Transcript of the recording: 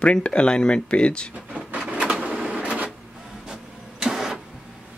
Print alignment page.